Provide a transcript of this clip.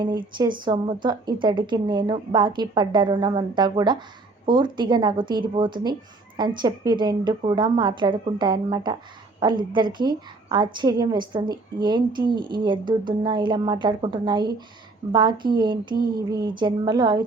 నేను ఇచ్చే సొమ్ముతో ఇతడికి నేను బాకీ పడ్డ రుణం అంతా కూడా పూర్తిగా నాకు తీరిపోతుంది అని చెప్పి రెండు కూడా మాట్లాడుకుంటాయన్నమాట. వాళ్ళిద్దరికీ ఆశ్చర్యం వేస్తుంది. ఏంటి ఈ ఎద్దు దున్న ఇలా మాట్లాడుకుంటున్నాయి, బాకీ ఏంటి, ఇవి ఈ జన్మలో అవి.